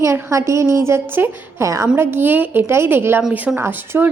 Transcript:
হাঁটিয়ে নিয়ে যাচ্ছে। হ্যাঁ, আমরা গিয়ে এটাই দেখলাম, ভীষণ আশ্চর্য।